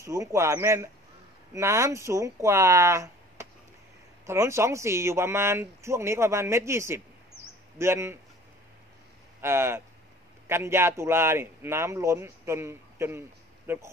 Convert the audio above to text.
สูงกว่าแม่น้ำสูงกว่า ถนน24อยู่ประมาณช่วงนี้ก็ประมาณเมตร20เดือน กันยาตุลานี่น้ำล้นจน